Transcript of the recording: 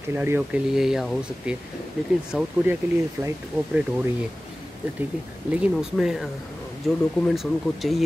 खिलाड़ियों के लिए या हो सकती है, लेकिन साउथ कोरिया के लिए फ़्लाइट ऑपरेट हो रही है, ठीक है। लेकिन उसमें जो डॉक्यूमेंट्स उनको चाहिए।